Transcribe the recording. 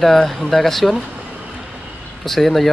Las indagaciones, procediendo a llevar.